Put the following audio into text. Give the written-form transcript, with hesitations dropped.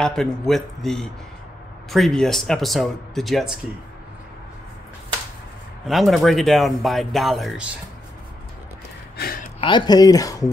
Happened with the previous episode, the jet ski. And I'm going to break it down by dollars. I paid